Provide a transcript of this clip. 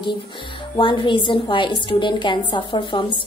Give one reason why a student can suffer from